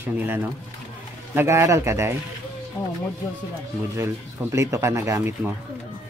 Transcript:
Nila, no? Nag-aaral ka, Day? Oh, module sila. Module. Kompleto ka na gamit mo.